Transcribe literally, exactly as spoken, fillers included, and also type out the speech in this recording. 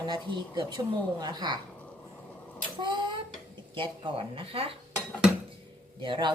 นาทีเกือบชั่วโมงอะค่ะ แป๊บปิดแก๊สก่อนนะคะ เดี๋ยวเรา